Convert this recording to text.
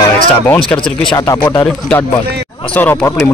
Extra bounce கிடச்சிருக்கு, ஷார்ட்டாக போட்டார், dot ball. First over power play.